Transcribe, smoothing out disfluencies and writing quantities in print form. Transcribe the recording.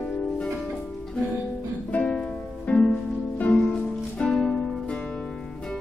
(no speech)